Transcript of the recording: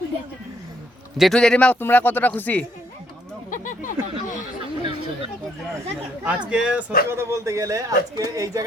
জেঠু জেঠিমা, তোমরা কতটা খুশি? আজকে সত্যি কথা বলতে গেলে আজকে এই জায়গা।